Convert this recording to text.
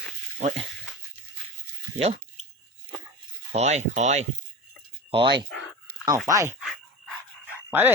โอ้ย เดี๋ยว คอย คอย คอย เอาไป ไปเลย